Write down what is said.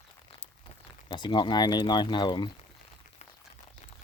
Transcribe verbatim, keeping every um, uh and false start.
ก็สิงอกง่ายน้อยๆนะครับผม